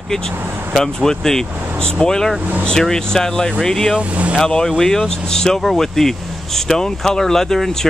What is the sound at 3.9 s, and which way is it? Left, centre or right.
Speech, right.